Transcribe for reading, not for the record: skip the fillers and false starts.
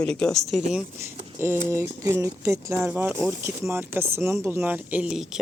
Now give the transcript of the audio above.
Şöyle göstereyim. Günlük petler var. Orkid markasının bunlar 52.